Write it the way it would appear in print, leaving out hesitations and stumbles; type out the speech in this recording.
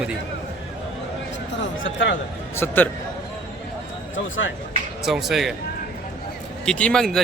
मध्ये. 70,000. 70. चौसा आहे. चौसा आहे काय? किती मागणी झाली?